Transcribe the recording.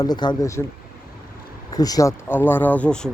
Değerli kardeşim Kürşat, Allah razı olsun.